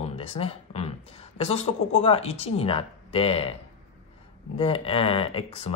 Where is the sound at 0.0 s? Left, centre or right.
Centre.